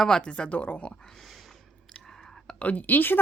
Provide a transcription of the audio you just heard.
Давати задорого. Інші.